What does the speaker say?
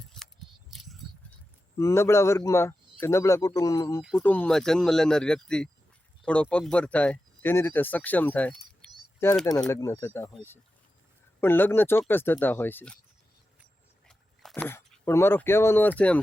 નબળા વર્ગમાં કે નબળા કુટુંબમાં જન્મ લેનાર વ્યક્તિ થોડો પગભર થાય, તેની રીતે સક્ષમ થાય ત્યારે તેના લગ્ન થતા હોય છે. પણ લગ્ન ચોક્કસ થતા હોય છે. પણ મારો કહેવાનો અર્થ એમ.